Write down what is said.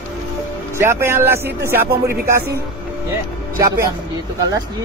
Siapa yang las itu? Siapa modifikasi? Ya. Siapa yang di tukang las ji?